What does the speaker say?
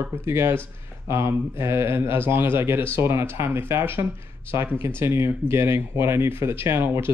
With you guys, and as long as I get it sold in a timely fashion, so I can continue getting what I need for the channel, which is.